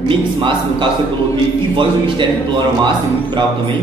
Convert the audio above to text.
Mix Master, no caso foi pelo Rio, e Voz do Mistério foi pelo Iron Master, muito bravo também.